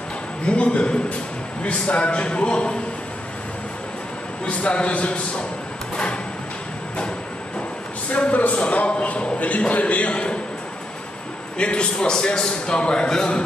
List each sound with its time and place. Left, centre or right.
0.5 s a man's voice: left
4.5 s a man's voice: left
8.3 s a man's voice: left
11.5 s a man's voice: left